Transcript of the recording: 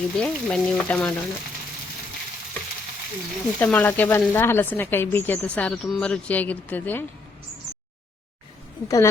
ಇದೆ. ಬನ್ನಿ, ಊಟ ಮಾಡೋಣ. ಇಂಥ ಮೊಳಕೆ ಬಂದ ಹಲಸಿನಕಾಯಿ ಬೀಜದ ಸಾರು ತುಂಬ ರುಚಿಯಾಗಿರ್ತದೆ. ಇಂಥ.